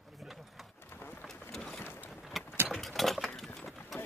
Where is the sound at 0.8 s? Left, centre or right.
Left.